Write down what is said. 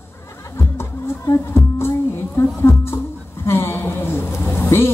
ชดช้อยชดช้อย พี่